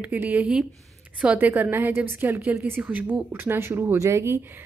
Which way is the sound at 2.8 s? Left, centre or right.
Right.